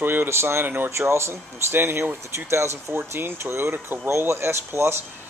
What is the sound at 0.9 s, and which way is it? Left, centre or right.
Speech, right.